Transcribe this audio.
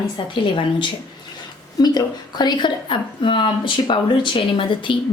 સાથે લેવાનું છે. મિત્રો, ખરેખર આ જે પાવડર છે એની મદદથી.